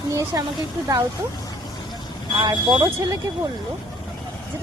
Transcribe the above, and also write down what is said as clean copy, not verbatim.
নিয়ে এসে আমাকে একটু দাও তো। আর বড় ছেলেকে বলল যে।